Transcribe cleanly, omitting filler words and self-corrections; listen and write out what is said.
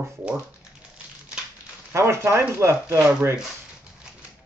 Four. How much time's left, Riggs?